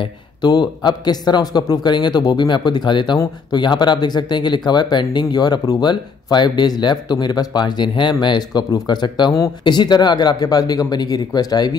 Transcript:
तो अब किस तरह उसको अप्रूव करेंगे तो वो भी मैं आपको दिखा देता हूँ। तो यहाँ पर आप देख सकते हैं कि लिखा हुआ है pending your approval 5 days left, तो मेरे पास 5 दिन है, मैं इसको अप्रूव कर सकता हूँ। इसी तरह अगर आपके पास भी कंपनी की रिक्वेस्ट आई हुई।